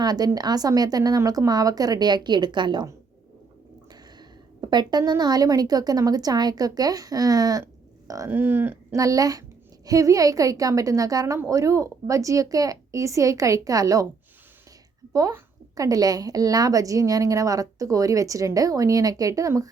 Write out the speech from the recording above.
ആ സമയത്ത് തന്നെ നമുക്ക് മാവൊക്കെ റെഡിയാക്കി എടുക്കാമല്ലോ. പെട്ടെന്ന് 4 മണിക്കൊക്കെ നമുക്ക് ചായക്കൊക്കെ നല്ല ഹെവിയായി കഴിക്കാൻ പറ്റുന്ന, കാരണം ഒരു ബജിയൊക്കെ ഈസിയായി കഴിക്കാമല്ലോ. അപ്പോൾ കണ്ടില്ലേ, എല്ലാ ബജിയും ഞാനിങ്ങനെ വറുത്ത് കോരി വെച്ചിട്ടുണ്ട്. ഒനിയനൊക്കെ ഇട്ട് നമുക്ക്.